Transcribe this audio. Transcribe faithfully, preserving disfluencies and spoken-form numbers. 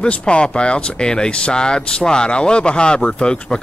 Pop-outs and a side slide. I love a hybrid, folks, because